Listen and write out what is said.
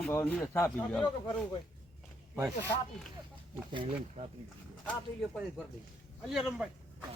સા પી લ્યો ભાઈ. સા પી લ્યો, પછી ભરી દઈ. અલિયા રમભાઈ.